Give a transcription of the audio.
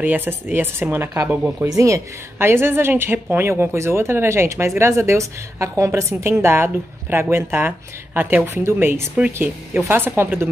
E essa semana acaba alguma coisinha. Aí às vezes a gente repõe alguma coisa ou outra, né, gente? Mas graças a Deus a compra assim tem dado pra aguentar até o fim do mês. Por quê? Eu faço a compra do